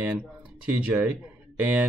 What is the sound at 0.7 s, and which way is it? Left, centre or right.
Speech, centre.